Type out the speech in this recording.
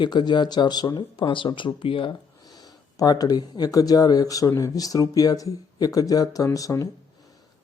1465 રૂપિયા. પાટડી 1120 રૂપિયાથી 1300.